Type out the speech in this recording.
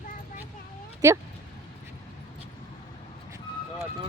त्यो.